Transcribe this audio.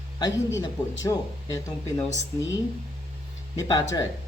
Ay hindi na po joke etong pinost ni Patrick.